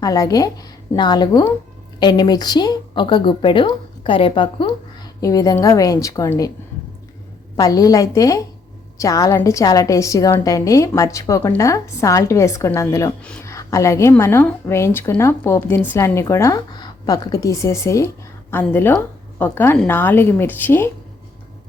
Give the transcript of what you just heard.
అలాగే 4 ఎండుమిర్చి, ఒక గుప్పెడు కరివేపాకు ఈ విధంగా వేయించుకోండి. పల్లీలు అయితే చాలా అంటే చాలా టేస్టీగా ఉంటాయండి. మర్చిపోకుండా సాల్ట్ వేసుకోండి అందులో. అలాగే మనం వేయించుకున్న పోపు దినుసులన్నీ కూడా పక్కకు తీసేసి అందులో ఒక 4 మిర్చి.